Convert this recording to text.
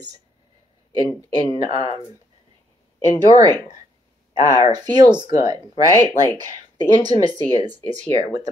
enduring, or feels good, right? Like the intimacy is here with the